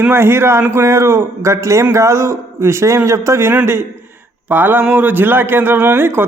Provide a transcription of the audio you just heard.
Cinema hero అనుకునేరు, గట్లేం కాదు. విషయం చెప్తా వినండి. పాలమూరు జిల్లా కేంద్రంలోని.